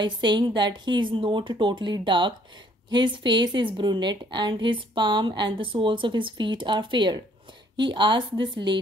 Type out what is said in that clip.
Saying that he is not totally dark, his face is brunette and his palm and the soles of his feet are fair. He asked this lady.